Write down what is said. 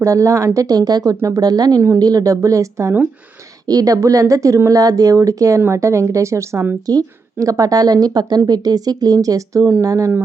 అంటే టెంకాయ కొట్టినప్పుడల్లా నేను హుండీలో డబ్బులు వేస్తాను. ఈ డబ్బులంతా తిరుమల దేవుడికే అనమాట, వెంకటేశ్వర స్వామికి. ఇంకా పటాలన్నీ పక్కన పెట్టేసి క్లీన్ చేస్తూ ఉన్నాను.